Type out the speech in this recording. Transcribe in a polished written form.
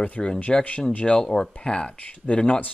Through injection, gel, or patch. They did not